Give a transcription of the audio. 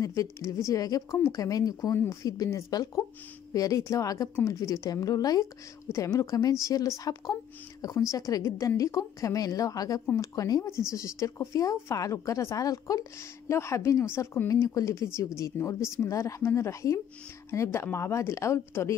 الفيديو يعجبكم وكمان يكون مفيد بالنسبة لكم، ويا ريت لو عجبكم الفيديو تعملوا like وتعملوا كمان share لاصحابكم، أكون شاكرة جدا ليكم. كمان لو عجبكم القناة ما تنسوش تشتركوا فيها وفعلوا الجرس على الكل لو حابين يوصلكم مني كل فيديو جديد. نقول بسم الله الرحمن الرحيم. هنبدأ مع بعض الأول بطريقة.